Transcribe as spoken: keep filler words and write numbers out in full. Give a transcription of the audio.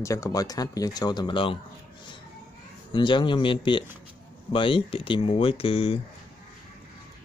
អញ្ចឹងកុំឲ្យខាតពួកយើងចូលតែម្ដងអញ្ចឹងខ្ញុំមានពាក្យបីពាក្យទីមួយគឺ។